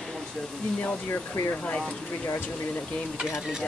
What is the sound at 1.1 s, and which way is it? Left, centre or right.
Speech, left.